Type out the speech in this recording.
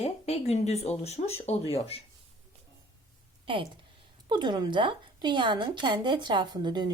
Ve gündüz oluşmuş oluyor. Evet, bu durumda dünyanın kendi etrafında dönüşü.